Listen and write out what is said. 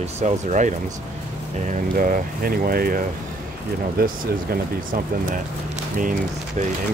Sells their items. And anyway, you know, this is going to be something that means they